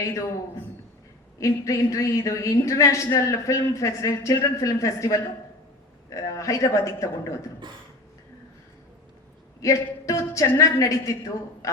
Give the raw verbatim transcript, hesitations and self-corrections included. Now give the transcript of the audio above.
ಇದು entry entry ಇದು International Film Festival, Children Film Festival ಹೈದರಾಬಾದಿಗೆ ತಗೊಂಡೋದ್ರು. ಎಷ್ಟು ಚೆನ್ನಾಗಿ ನಡೀತಿತ್ತು.